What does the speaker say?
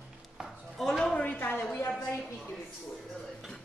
All over Italy, we are very picky with food.